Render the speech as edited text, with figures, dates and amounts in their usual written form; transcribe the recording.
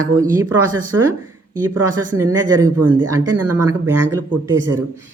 నాకు ఈ ప్రాసెస్ నిన్నే జరిగిపోయింది. అంటే నిన్న మనకు బ్యాంకులు కొట్టేశారు.